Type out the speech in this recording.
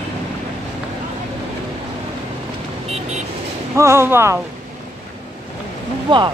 Oh, wow. Wow.